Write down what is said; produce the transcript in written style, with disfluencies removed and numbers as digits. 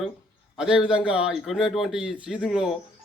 అదేవిధంగా ఇక్కడ ఉన్నటువంటి ఈ సీదులో.